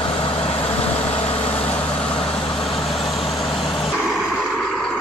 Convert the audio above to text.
(no speech)